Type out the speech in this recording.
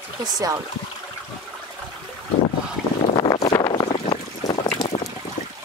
这个小。